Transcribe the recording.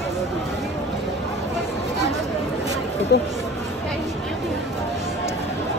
Ito.